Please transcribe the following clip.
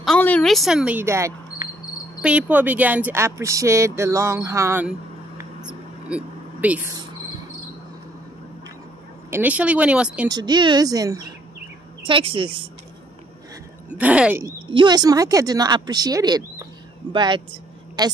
Only recently that people began to appreciate the Longhorn beef. Initially, when it was introduced in Texas, the U.S. market did not appreciate it. But as